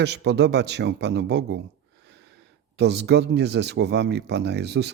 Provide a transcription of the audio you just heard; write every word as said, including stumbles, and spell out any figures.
Chcesz podobać się Panu Bogu, to zgodnie ze słowami Pana Jezusa.